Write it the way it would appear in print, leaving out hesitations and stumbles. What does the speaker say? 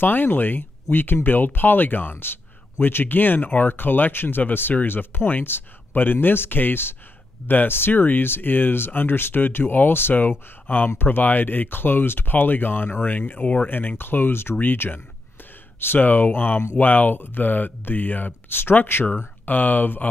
Finally, we can build polygons, which again are collections of a series of points, but in this case, that series is understood to also provide a closed polygon or an enclosed region. So while the structure of